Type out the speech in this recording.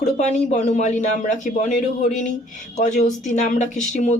চক্রপাণি, বনমালী নাম রাখে বনেরও হরিণী, গজহস্তি নাম রাখে শ্রীমদ্।